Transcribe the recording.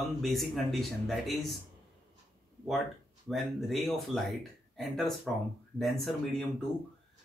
One basic condition, that is what? When ray of light enters from denser medium to